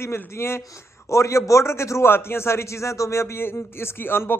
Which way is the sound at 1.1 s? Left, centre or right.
Left.